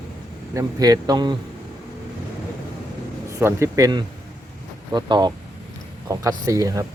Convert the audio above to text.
Name plate ตรง ส่วนที่เป็น ตัวตอก ของคัสซีนะครับ